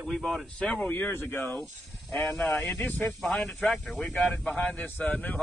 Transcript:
We bought it several years ago, and it just fits behind the tractor. We've got it behind this New